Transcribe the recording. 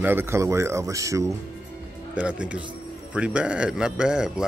Another colorway of a shoe that I think is pretty bad, not bad.